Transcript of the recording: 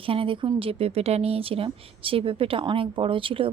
এখানে দেখুন যে পেঁপেটা নিয়েছিলাম সেই পেঁপেটা অনেক বড় ছিল।